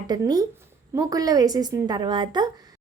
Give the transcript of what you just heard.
బ్యాటర్ని మూకుల్లో వేసేసిన తర్వాత.